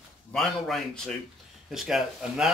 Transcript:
Vinyl rain suit. It's got a